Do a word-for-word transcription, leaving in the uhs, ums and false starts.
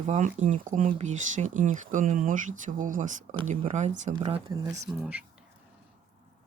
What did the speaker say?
Вам і нікому більше, і ніхто не може цього у вас одібрати, забрати не зможе.